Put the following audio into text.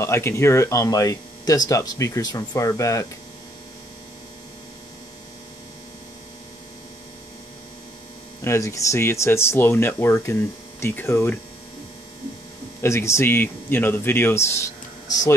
I can hear it on my desktop speakers from far back. And as you can see, it says slow network and decode. As you can see, you know, the video's slightly